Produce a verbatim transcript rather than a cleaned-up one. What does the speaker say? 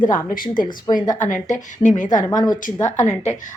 రామలక్ష్మి తెలిసిపోయిందా అని అంటే, నీ మీద అనుమానం వచ్చిందా అని అంటే.